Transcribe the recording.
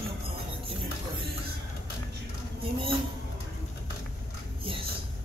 Honor, give him praise. Amen. Yes.